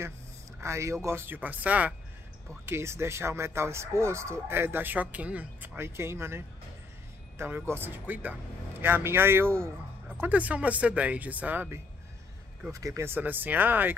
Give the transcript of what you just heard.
Aí eu gosto de passar, porque se deixar o metal exposto, dá choquinho, aí queima, né? Então eu gosto de cuidar. E a minha, aconteceu um acidente, sabe? Que eu fiquei pensando assim, ai,